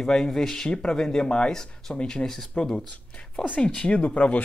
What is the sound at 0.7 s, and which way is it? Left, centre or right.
Speech, left.